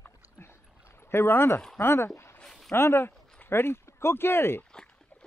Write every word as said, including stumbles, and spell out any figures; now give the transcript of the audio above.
Hey, Rhonda, Rhonda, Rhonda, ready? Go get it.